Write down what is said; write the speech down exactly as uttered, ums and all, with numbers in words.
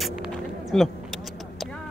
लो।